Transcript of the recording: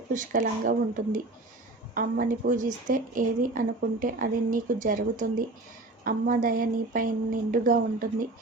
పుష్కలంగా ఉంటుంది. అమ్మని పూజిస్తే ఏది అనుకుంటే అది నీకు జరుగుతుంది. అమ్మ దయ నీపై నిండుగా ఉంటుంది.